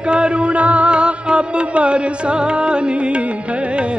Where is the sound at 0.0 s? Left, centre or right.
Right.